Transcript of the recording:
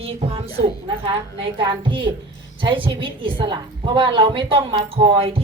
มีความสุขนะคะในการที่ใช้ชีวิตอิสระ เพราะว่าเราไม่ต้องมาคอย